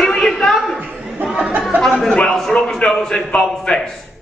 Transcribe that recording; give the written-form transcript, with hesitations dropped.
See what you've done? Well, so long as no one says bum face.